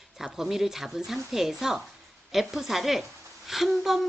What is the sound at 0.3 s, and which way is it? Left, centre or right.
Speech, centre.